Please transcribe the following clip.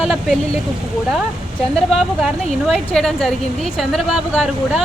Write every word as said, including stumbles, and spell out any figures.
పెళ్లిళ్ళకు కూడా చంద్రబాబు గారిని ఇన్వైట్ చేయడం జరిగింది. చంద్రబాబు గారు కూడా.